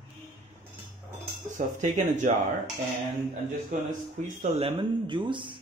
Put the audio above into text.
So I've taken a jar and I'm just going to squeeze the lemon juice.